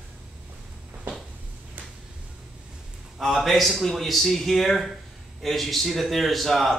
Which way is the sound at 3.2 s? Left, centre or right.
Centre.